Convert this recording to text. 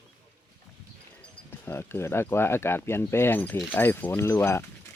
เกิดอากาศเปลี่ยนแปลงถืกไอฝนหรือว่า